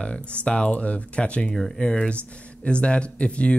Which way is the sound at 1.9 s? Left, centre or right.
Left.